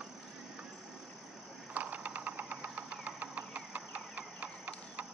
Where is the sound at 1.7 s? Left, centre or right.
Right.